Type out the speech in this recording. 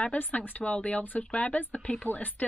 Thanks to all the old subscribers, the people that are still